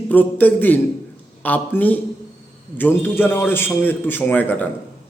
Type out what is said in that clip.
প্রত্যেক দিন আপনি জন্তু জানোয়ারের সঙ্গে একটু সময় কাটান।